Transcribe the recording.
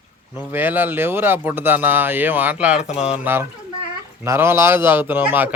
నువ్వేలా లేవురా బుడ్డదానా, ఏం ఆటలాడుతున్నావు? నరంలాగా సాగుతున్నావు మా.